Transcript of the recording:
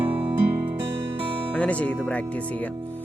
അങ്ങനെ ചെയ്ത് പ്രാക്ടീസ് ചെയ്യുക.